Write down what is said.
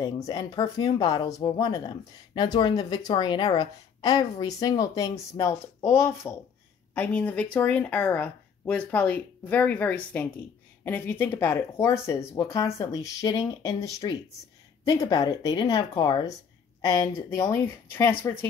Things, and perfume bottles were one of them. Now, during the Victorian era, every single thing smelt awful. I mean, the Victorian era was probably very, very stinky. And if you think about it, horses were constantly shitting in the streets. Think about it. They didn't have cars, and the only transportation